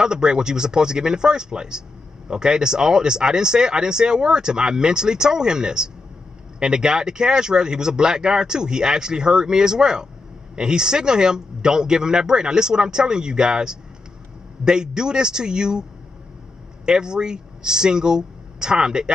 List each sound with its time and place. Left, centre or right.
0.0 s speech: centre
16.8 s speech: centre